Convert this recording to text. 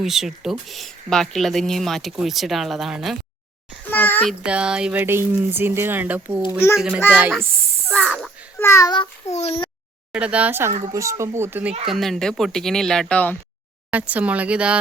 കുഴിച്ചിട്ടു. ബാക്കിയുള്ളത് ഇനി മാറ്റി കുഴിച്ചിടാനുള്ളതാണ്. അപ്പൊ ഇതാ ഇവിടെ ഇഞ്ചിന്റെ കണ്ടോ പൂവിട്ടിക്കണ് ഗൈസ്. ഇവിടെ ഇതാ ശംഖുപുഷ്പം പൂത്ത് നിൽക്കുന്നുണ്ട്, പൊട്ടിക്കണില്ല കേട്ടോ. പച്ചമുളക് ഇതാ.